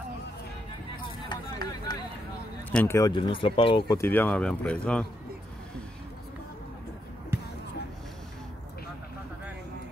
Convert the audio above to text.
E anche oggi il nostro palo quotidiano l'abbiamo preso, eh?